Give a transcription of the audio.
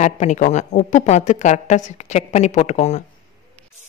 Add பண்ணிக்கோங்க. உப்பு பார்த்து கரெக்டாக செக் பண்ணி போட்டுக்கோங்க.